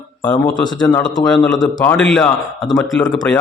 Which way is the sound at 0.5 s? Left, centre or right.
Centre.